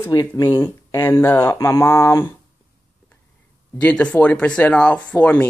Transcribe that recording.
With me, and my mom did the 40% off for me.